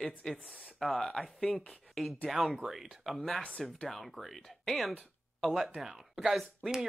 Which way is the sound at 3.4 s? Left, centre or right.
Left.